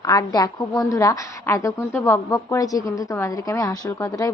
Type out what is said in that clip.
আর দেখো বন্ধুরা, এতক্ষণ তো বক বক করেছি, কিন্তু তোমাদেরকে আমি আসল কথাটাই।